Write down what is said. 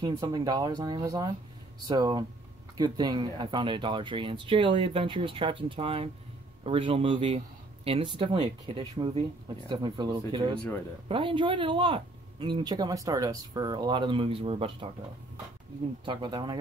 Something dollars on Amazon. So, good thing I found it at Dollar Tree. And it's JLA Adventures, Trapped in Time, original movie. And this is definitely a kiddish movie. Like, it's definitely for little kiddos. You enjoyed it. But I enjoyed it a lot. And you can check out my Stardust for a lot of the movies we're about to talk about. You can talk about that one, I guess.